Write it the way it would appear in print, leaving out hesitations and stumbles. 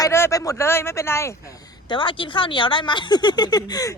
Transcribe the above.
ไปเลยไปหมดเลยไม่เป็นไร แต่ว่ากินข้าวเหนียวได้ไหม